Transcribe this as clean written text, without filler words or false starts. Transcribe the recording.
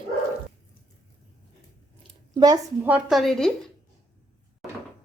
ব্যাস, ভর্তা রেডি।